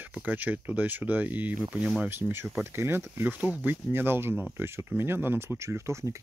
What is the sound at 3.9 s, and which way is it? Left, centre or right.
Speech, right.